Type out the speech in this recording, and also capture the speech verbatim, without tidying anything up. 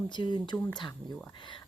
ชื่นชุ่มฉ่ำอยู่อะ